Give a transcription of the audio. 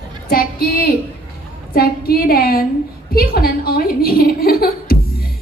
แจ็คกี้ แจ็คกี้แดน พี่คนนั้นอ๋ออยู่นี่